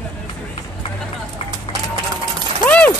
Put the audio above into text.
Woo!